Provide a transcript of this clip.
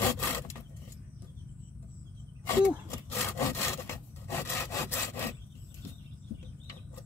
Whew.